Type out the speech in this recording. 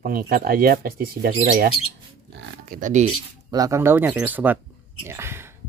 Pengikat aja pestisida kita ya. Nah, kita di belakang daunnya kayak sobat ya.